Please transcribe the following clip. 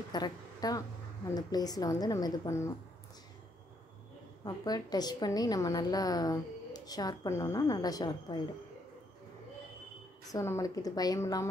கரெக்டாக அந்த ப்ளேஸில் வந்து நம்ம இது பண்ணணும். அப்போ டச் பண்ணி நம்ம நல்லா ஷார்ப் பண்ணோன்னா நல்லா ஷார்ப் ஆகிடும். ஸோ நம்மளுக்கு இது பயம் இல்லாமல்.